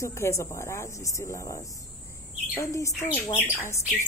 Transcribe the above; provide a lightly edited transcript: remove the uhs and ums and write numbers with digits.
Still cares about us, he still loves us, and he still wants us to.